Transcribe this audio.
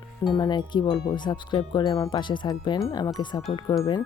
মানে কি বলবো, সাবস্ক্রাইব করে আমার পাশে থাকবেন, আমাকে সাপোর্ট করবেন।